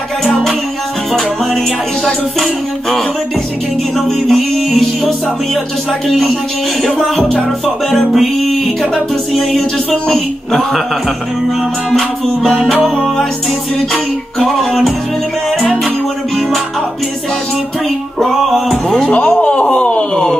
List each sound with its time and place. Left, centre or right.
4.3 s music: centre
11.9 s music: centre
18.4 s music: centre
19.0 s wail: left